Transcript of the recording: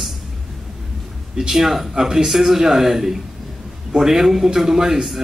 E tinha a Princesa de Arelli. Porém, era um conteúdo mais...